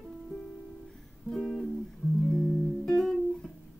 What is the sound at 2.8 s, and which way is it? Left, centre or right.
Music, centre.